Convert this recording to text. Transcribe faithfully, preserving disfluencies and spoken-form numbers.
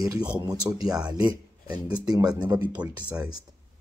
Kgomotso Diale, and this thing must never be politicized.